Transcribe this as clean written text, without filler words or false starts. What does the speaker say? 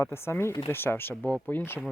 Самі і дешевше, бо по-іншому.